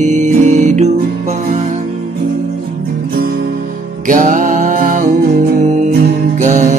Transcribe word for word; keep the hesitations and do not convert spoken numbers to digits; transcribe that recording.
Gaung.